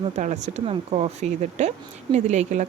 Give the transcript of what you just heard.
തിളച്ചിട്ട് നമുക്ക് ഓഫ് ചെയ്തിട്ട് ഇനി ഇതിലേക്കുള്ള